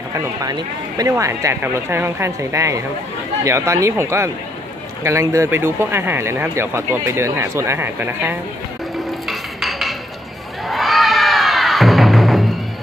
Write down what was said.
ขนมปังนี้ไม่ได้หวานจัดครับรสชาติค่อนข้างใช้ได้ครับ เดี๋ยวตอนนี้ผมก็ กำลังเดินไปดูพวกอาหารแล้วนะครับ เดี๋ยวขอตัวไปเดินหาโซนอาหารก่อนนะครับ